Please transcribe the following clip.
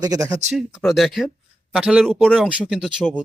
আপনাদেরকে দেখাচ্ছি, আপনারা দেখেন কাঁঠালের উপরের অংশ কিন্তু সবুজ।